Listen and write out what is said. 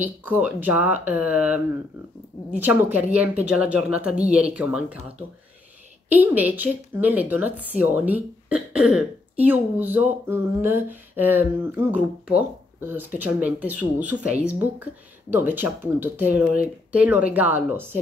Ricco già, diciamo che riempie già la giornata di ieri che ho mancato. E invece nelle donazioni io uso un gruppo, specialmente su Facebook, dove c'è appunto te lo regalo se